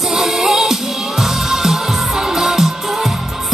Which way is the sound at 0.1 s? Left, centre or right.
Centre.